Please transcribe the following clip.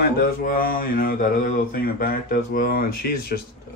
Plant does well, you know, that other little thing in the back does well, and she's just